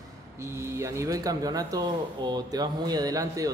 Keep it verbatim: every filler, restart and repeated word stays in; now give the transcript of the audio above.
Y a nivel campeonato o te vas muy adelante o